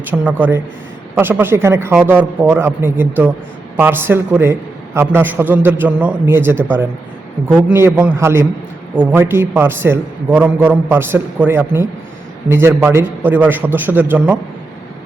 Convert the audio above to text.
পরিচ্ছন্ন করে। পাশাপাশি এখানে খাওয়া দাওয়ার পর আপনি কিন্তু পার্সেল করে আপনার স্বজনদের জন্য নিয়ে যেতে পারেন। ঘুগনি এবং হালিম উভয়টি পার্সেল, গরম গরম পার্সেল করে আপনি নিজের বাড়ির পরিবারের সদস্যদের জন্য।